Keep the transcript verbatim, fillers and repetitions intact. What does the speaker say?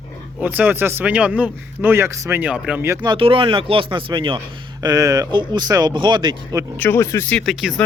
Оце оця свиня, ну, ну як свиня, прям як натуральна класна свиня. Е, о- усе обгодить. От чогось усі такі, знаєте,